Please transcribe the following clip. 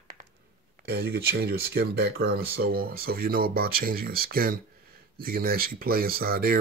And you can change your skin background and so on. So if you know about changing your skin, you can actually play inside there.